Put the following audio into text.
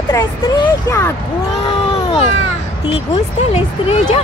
¡Otra estrella! ¡Guau! ¿Te gusta la estrella?